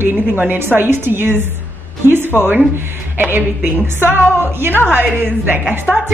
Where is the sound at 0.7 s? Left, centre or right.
Right.